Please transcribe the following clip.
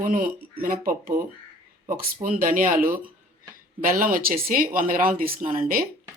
Spoon మినప్పప్పు, 1 spoon ధనియాలు, బెల్లం వచ్చేసి 100 గ్రాములు తీసుకున్నానండి.